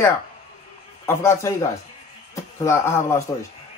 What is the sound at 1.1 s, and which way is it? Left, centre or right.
A man's voice, centre.